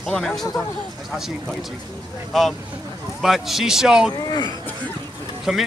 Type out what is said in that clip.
Hold on, man. I'm still talking. I'll see you. I'll get you. But she showed.